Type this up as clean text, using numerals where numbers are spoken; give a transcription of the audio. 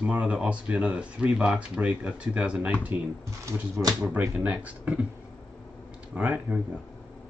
Tomorrow there'll also be another 3-box break of 2019, which is what we're breaking next. All right, here we go.